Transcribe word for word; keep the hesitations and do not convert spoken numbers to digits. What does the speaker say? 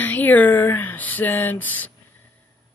Here since.